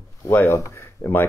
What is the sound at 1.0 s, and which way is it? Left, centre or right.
Speech, left.